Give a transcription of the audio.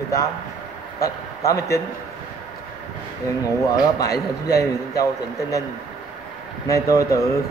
8 89, hiện ngụ ở ấp 7, xã Suối Dây, huyện Tân Châu, tỉnh Tây Ninh. Nay tôi tự.